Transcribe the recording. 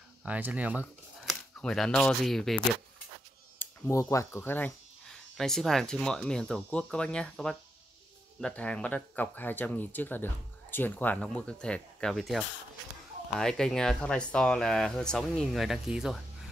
Đấy, cho nên là bác không phải đắn đo gì về việc mua quạt của Khắc Anh. Anh ship hàng trên mọi miền Tổ quốc các bác nhé. Các bác đặt hàng bắt đặt cọc 200.000 trước là được. Chuyển khoản hoặc mua các thẻ cào Viettel. Đấy, kênh Khắc Anh Store là hơn 60.000 người đăng ký rồi.